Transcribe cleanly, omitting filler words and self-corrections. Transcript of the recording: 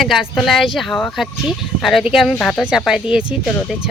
গাছতলায় এসে হাওয়া খাচ্ছি, আর ওদিকে আমি ভাতও চাপাই দিয়েছি। তো রোদের।